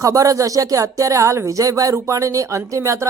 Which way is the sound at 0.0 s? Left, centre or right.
Right.